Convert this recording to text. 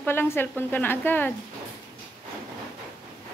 Palang cellphone ka na agad.